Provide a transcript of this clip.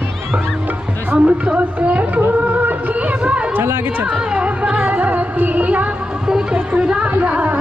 हम तो से पूछी। चल आगे चल। बरतिया।